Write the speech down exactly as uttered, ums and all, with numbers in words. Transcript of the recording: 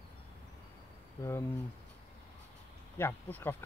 Ähm, ja, Bushcraft.